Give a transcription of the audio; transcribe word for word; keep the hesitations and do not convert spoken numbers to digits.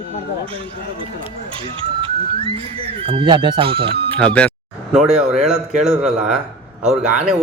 ನಮ್ಗಿದೆ ಅಭ್ಯಾಸ ಆಗುತ್ತೆ. ಅಭ್ಯಾಸ. ನೋಡಿ, ಅವ್ರು ಹೇಳೋದು ಕೇಳಿದ್ರಲ್ಲ, ಅವ್ರಿಗೆ ಆನೆ.